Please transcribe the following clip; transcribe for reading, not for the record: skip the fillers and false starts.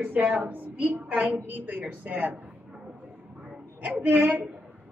Yourself. Speak kindly to yourself. And then,